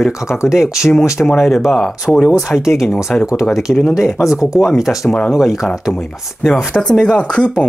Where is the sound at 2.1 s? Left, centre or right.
Centre.